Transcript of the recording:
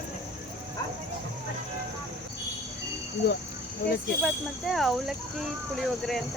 ಇದು. ಕೇಸರಿ ಬಾತ್ ಮತ್ತು ಅವಲಕ್ಕಿ ಪುಳಿಯೋಗರೆ ಅಂತ.